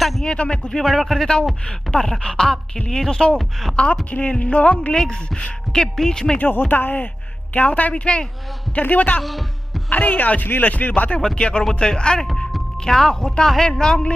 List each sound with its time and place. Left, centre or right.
0.2 s speech: left
0.8 s speech: centre; by 4.7 s left
4.9 s speech: centre
6.3 s speech: left
7.5 s speech: left
7.9 s speech: left
8.7 s speech: left
11.3 s speech: left